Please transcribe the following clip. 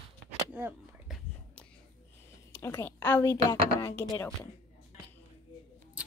That won't work. Okay, I'll be back when I get it open.